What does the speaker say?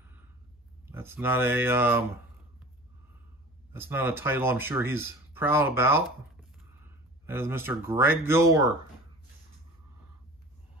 That's not a title I'm sure he's proud about. That is Mr. Greg Gore.